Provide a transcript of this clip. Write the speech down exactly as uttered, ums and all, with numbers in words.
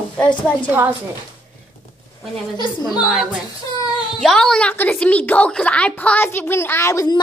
That's my turn. Pause it. When it was when I went. Y'all are not gonna see me go because I paused it when I was.